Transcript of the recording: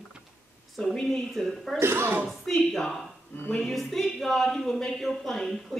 So we need to, first of all, seek God. When you seek God, he will make your plane clear.